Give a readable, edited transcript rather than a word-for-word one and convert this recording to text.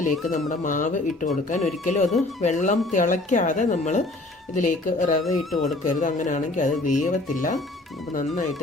ഇതിലേക്ക് നമ്മുടെ മാവ് ഇട്ട് കൊടുക്കാൻ. ഒരിക്കലും അത് വെള്ളം തിളയ്ക്കാതെ നമ്മൾ ഇതിലേക്ക് റവ ഇട്ട് കൊടുക്കരുത്. അങ്ങനെയാണെങ്കിൽ അത് വേവത്തില്ല. അപ്പോൾ നന്നായിട്ട്